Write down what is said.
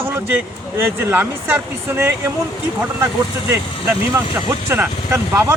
হলো যে লামিসার পিছনে এমন কি ঘটনা ঘটছে যে এটা মীমাংসা হচ্ছে না, কারণ বাবার।